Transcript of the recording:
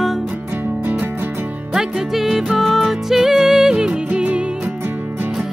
Like a devotee.